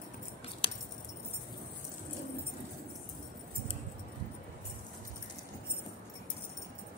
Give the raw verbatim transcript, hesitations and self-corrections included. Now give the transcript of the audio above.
(no speech)